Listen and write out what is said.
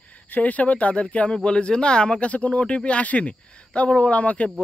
সেই হিসাবে তাদেরকে আমি বলি যে না, আমার কাছে কোনো ওটিপি আসেনি। তারপর ওরা আমাকে